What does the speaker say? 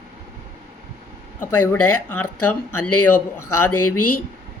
അപ്പോൾ ഇവിടെ അർത്ഥം, അല്ലയോ മഹാദേവി,